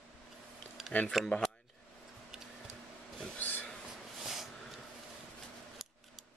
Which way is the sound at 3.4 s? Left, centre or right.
Left.